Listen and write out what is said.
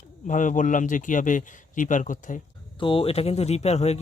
ভাবে বললাম যে কীভাবে রিপেয়ার করতে হয়। তো এটা কিন্তু রিপেয়ার হয়ে।